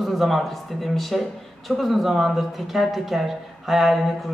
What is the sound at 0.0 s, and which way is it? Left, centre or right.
Speech, centre.